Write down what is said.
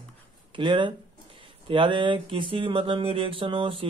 Clear है? तो याद है किसी भी मतलब में रिएक्शन हो।